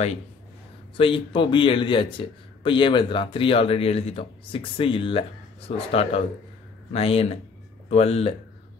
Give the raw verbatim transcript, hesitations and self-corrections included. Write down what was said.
Five. So இப்போ B எழுதியாச்சு. இப்போ ஏ எழுதலாம். த்ரீ ஆல்ரெடி எழுதிட்டோம். சிக்ஸு இல்லை. ஸோ ஸ்டார்ட் ஆகுது. Nine, twelve.